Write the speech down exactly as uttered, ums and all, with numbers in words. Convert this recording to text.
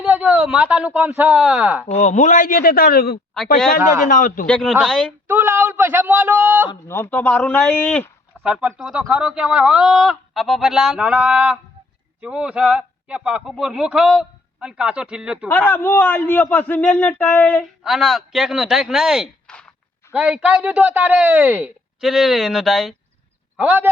લેજો, માતાનું કામ છે. ઓ હું લાવી દે તે તાર પૈસા આલી દેજે ના હોત તું. કેક નું થાય? તું લાવ પૈસા મોલો. નોમ તો મારું નહીં. સરપંચ તું તો ખરો કેવાય હો. આ પોપટલાલ. ના ના, કેવું છે કે પાકું બોર મુખો અને કાચો ઠીલ્યો તું. અરે હું આલ દિયો પછી મેલ ને ટાળ. આના કેક નું થાય કે નહીં? કઈ કઈ દીધું તારે? ચેલે નું થાય? હવે.